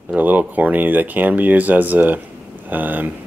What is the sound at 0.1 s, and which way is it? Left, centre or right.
Speech, right.